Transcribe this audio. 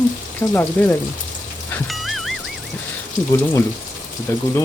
কেমন লাগবে দেখ না, গুলুমুলু, এটা গুলু।